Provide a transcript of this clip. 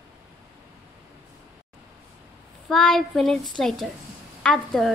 5 minutes later, after